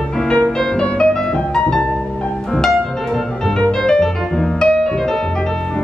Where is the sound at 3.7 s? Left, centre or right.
Centre.